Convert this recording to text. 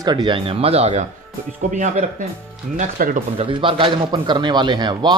इसका डिजाइन है, मजा आ गया। तो इसको भी यहाँ पे रखते हैं। Next packet open करते हैं। इस बार गाइस हम ओपन करने वाले हैं। वाह।